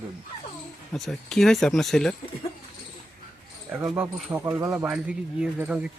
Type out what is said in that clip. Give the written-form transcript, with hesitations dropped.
আচ্ছা, কি হয়েছে আপনার ছেলের? এখন বাপু সকালবেলা বাড়ি থেকে গিয়ে যেখান থেকে।